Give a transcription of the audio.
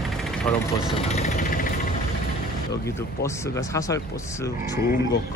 저런 버스가. 여기도 버스가 사설 버스 좋은 것과.